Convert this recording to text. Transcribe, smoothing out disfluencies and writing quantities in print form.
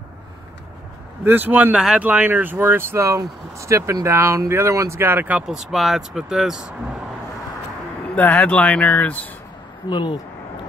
This one, the headliner's worse though. It's dipping down. The other one's got a couple spots, but this, the headliner is a little.